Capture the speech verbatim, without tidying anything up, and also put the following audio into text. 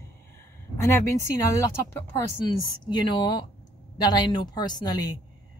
And I've been seeing a lot of persons, you know, that I know personally.